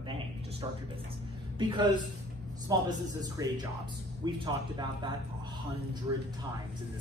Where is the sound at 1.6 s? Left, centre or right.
Centre.